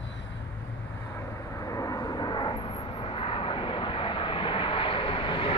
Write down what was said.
(no speech)